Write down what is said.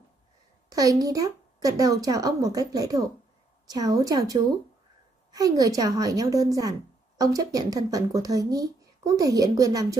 Thời Nghi đáp, gật đầu chào ông một cách lễ độ. Cháu chào chú. Hai người chào hỏi nhau đơn giản. Ông chấp nhận thân phận của Thời Nghi, cũng thể hiện quyền làm chủ.